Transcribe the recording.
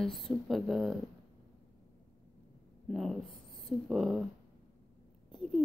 Super girl. No, super kitty.